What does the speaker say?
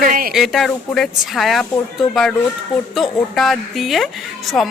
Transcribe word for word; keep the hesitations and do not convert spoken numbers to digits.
এটার উপরে ছায়া পড়তো বা রোদ পড়তো, ওটা দিয়ে।